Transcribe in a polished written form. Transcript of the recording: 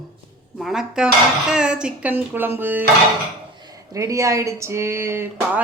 மணக்க மணக்க சிக்கன் குழம்பு ரெடி ஆயிடுச்சு.